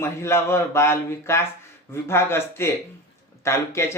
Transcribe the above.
महिला व बाल विकास विभाग असते. तालुक्याच्या.